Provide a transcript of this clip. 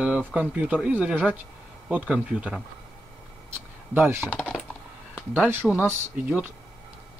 В компьютер и заряжать от компьютера. Дальше. Дальше у нас идет.